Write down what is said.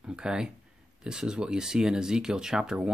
Okay? This is what you see in Ezekiel chapter